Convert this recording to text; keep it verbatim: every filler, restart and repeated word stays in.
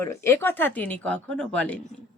একথা তিনি কখনো বলেননি।